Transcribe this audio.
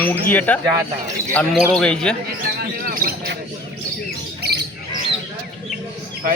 মুরগি এটা আর মোরগ এই যে।